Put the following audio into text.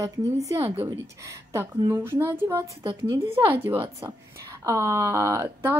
Так нельзя говорить, так нужно одеваться, так нельзя одеваться. Так.